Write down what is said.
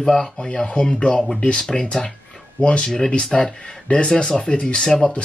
On your home door with this printer. Once you registered, the essence of it, you save up to